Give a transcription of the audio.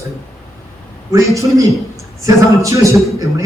우리 주님이 세상을 지으셨기 때문에.